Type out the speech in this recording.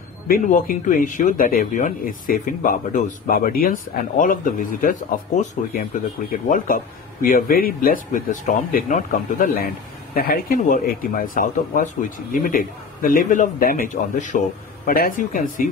Been working to ensure that everyone is safe in Barbados. Barbadians and all of the visitors, of course, who came to the Cricket World Cup, we are very blessed with the storm did not come to the land. The hurricane were 80 miles south of us, which limited the level of damage on the shore. But as you can see,